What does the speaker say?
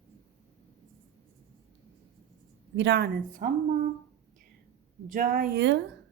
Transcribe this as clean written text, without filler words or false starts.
Virane Samma, Cayı.